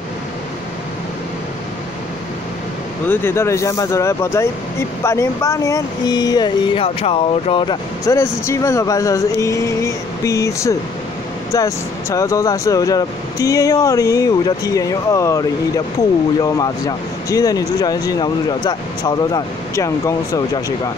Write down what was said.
我是铁道的先拍摄的，在108年1月1号潮州站，10点17分所拍摄是111B 次，在潮州站设有叫 TNU 2015叫 TNU 201的普悠玛之乡。今日的女主角跟今日男主角在潮州站建工设有教学馆。